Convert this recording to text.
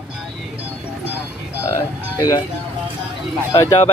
Được rồi. Chào.